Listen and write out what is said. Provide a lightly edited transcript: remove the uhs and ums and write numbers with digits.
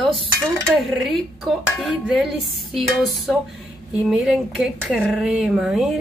Súper rico y delicioso. Y miren qué crema, miren.